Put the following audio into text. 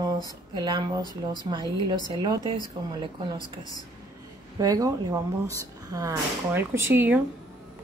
Pelamos los maíz, los elotes, como le conozcas. Luego le vamos a, con el cuchillo.